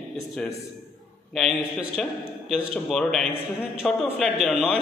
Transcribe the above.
Space. Dining স্পেসটা যথেষ্ট বড় ডাইনিং স্পেস। ছোটো ফ্ল্যাট যেন 9।